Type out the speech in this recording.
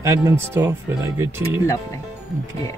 Admin staff, were they good to you? Lovely. Okay. Yeah.